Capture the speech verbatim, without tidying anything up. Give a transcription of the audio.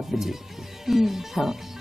बजे। हाँ।